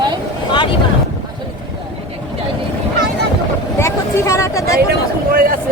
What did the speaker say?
দেখো চেহারাটা দেখো।